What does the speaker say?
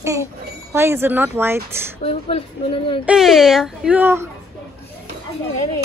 Why is it not white? Yo.